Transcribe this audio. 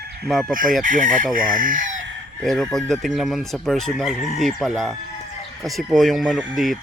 Mapapayat yung katawan. Pero pagdating naman sa personal, hindi pala. Kasi po yung manok dito,